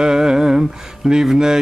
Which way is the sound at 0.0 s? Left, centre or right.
Centre.